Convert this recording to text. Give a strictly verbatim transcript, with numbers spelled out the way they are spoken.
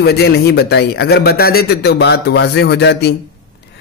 वजह नहीं बताई, अगर बता देते तो बात वाज़ेह हो जाती।